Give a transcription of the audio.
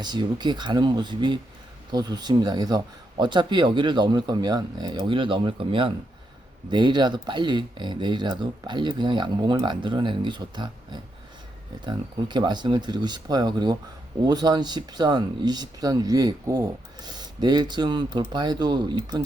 다시 이렇게 가는 모습이 더 좋습니다. 그래서 어차피 여기를 넘을 거면, 내일이라도 빨리, 내일이라도 빨리 그냥 양봉을 만들어내는 게 좋다. 일단 그렇게 말씀을 드리고 싶어요. 그리고 5선, 10선, 20선 위에 있고 내일쯤 돌파해도 이쁜.